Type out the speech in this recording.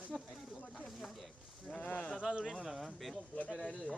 ไอ้นี่ผมทำนี่แจก สสสุรินทร์ เป็น เปิดไปได้เลย